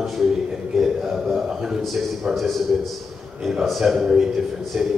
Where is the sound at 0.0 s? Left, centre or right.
Centre.